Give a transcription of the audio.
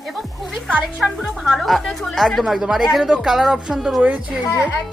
এবং খুবই কালেকশন গুলো ভালো হতে চলেছে। একদম একদম। আর এখানে তো কালার অপশন তো রয়েছে, এই যে। হ্যাঁ।